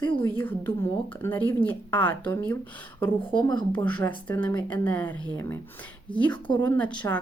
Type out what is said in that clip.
Силу їх думок на рівні атомів, рухомих божественними енергіями. Їх коронна чакра.